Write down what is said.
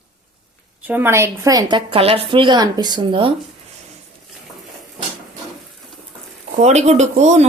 చూడండి మన egg fry ఎంత కలర్ఫుల్గా కనిపిస్తుందో. కోడిగుడ్డుకు.